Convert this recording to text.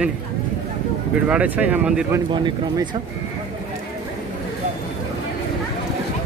भिडभाडै छ। यहाँ मन्दिर पनि बन्ने क्रमै छ।